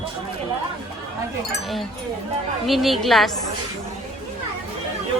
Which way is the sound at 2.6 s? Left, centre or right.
Centre.